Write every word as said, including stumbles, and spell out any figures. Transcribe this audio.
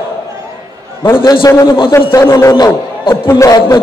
మన దేశంలోనే మొదటి స్థానంలో ఉన్నాం అప్పుల్లో ఆత్మహత్య.